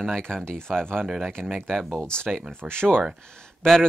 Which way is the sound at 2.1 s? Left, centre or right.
Left.